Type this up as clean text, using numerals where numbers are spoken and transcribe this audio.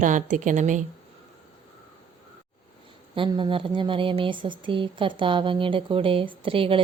പ്രാർത്ഥിക്കണമേ. നന്മ നിറഞ്ഞ മറിയമേ സ്വസ്തി, കർത്താവ് അങ്ങയുടെ കൂടെ, സ്ത്രീകളിൽ